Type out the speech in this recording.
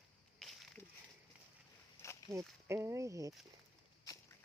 เห็ดเอ้ยเห็ด